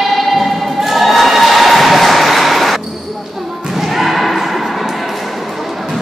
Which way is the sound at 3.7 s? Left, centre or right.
Centre.